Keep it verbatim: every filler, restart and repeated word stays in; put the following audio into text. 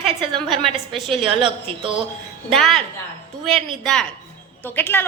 છે સંભાર માટે સ્પેશિયલી અલગથી. તો દાળ, તુવેરની દાળ. તો કેટલા?